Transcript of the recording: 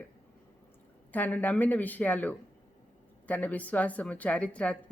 తాను నమ్మిన విషయాలు, తన విశ్వాసము.